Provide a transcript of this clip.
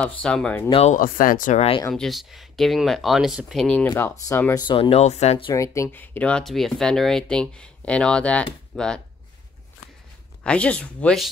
Of Summer. No offense, alright? I'm just giving my honest opinion about Summer, so no offense or anything. You don't have to be offended or anything and all that, but I just wish.